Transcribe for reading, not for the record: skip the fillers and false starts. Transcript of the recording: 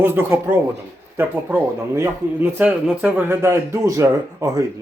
Воздухопроводом, теплопроводом. Ну, це виглядає дуже огидно.